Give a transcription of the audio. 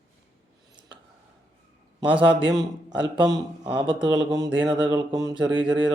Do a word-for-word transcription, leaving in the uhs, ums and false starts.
മാസാദ്യം അല്പം ആപത്തുകൾക്കും ദീനതകൾക്കും ചെറിയ ചെറിയ.